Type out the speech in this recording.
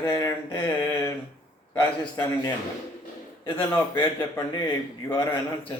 అంటే రాసిస్తానండి అన్నారు. ఏదన్నా ఒక పేరు చెప్పండి, ఈ వారం అనౌన్స్.